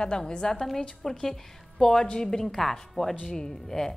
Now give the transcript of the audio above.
Cada um, exatamente porque pode brincar, pode.